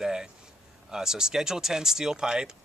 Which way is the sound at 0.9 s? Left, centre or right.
Centre.